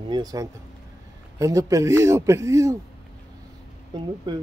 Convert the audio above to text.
Mío santo. Ando perdido, perdido. Ando perdido.